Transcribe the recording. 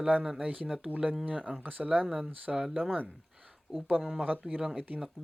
Kasalanan ay hinatulan niya ang kasalanan sa laman, upang ang makatwirang itinakda.